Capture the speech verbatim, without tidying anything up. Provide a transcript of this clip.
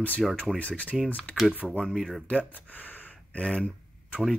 M C R twenty sixteens, good for one meter of depth, and twenty.